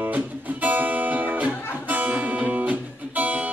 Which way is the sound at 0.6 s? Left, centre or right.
Right.